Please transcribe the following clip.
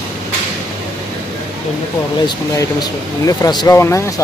ఎన్ని కూరలు వేసుకునే ఐటమ్స్ అన్నీ ఫ్రెష్గా ఉన్నాయి.